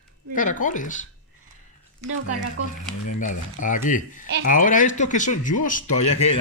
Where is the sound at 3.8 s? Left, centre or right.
Left.